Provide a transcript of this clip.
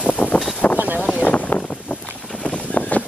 Con này con gì?